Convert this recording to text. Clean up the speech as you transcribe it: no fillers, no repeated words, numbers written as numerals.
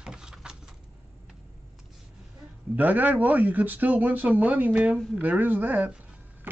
Doug, well, you could still win some money, man. There is that.